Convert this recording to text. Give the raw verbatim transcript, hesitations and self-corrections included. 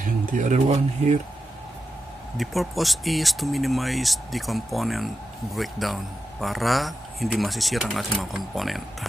And the other one here. The purpose is to minimize the component breakdown para hindi masisira ang ating mga component.